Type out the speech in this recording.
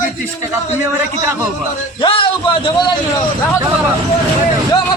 30 টাকা, তুমি আমারে কিতা কও বা? যা, উবা, দেবো যাই না। রাখো তোমার। দেও আমার।